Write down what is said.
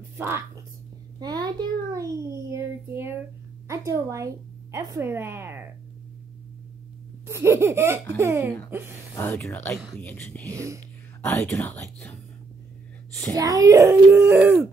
Fox. I do here, there, I do white everywhere. I do not like green eggs and ham. I do not like them. Sam.